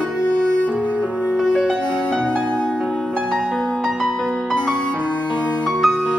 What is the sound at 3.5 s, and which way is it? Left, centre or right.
Music, centre.